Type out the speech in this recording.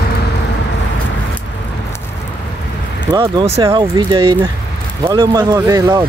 Laudo, vamos encerrar o vídeo aí, né? Valeu mais uma vez, Laudo.